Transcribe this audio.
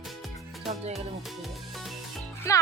সব জায়গায় মুখ। না।